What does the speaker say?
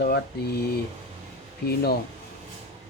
วัสดีพี่น้อง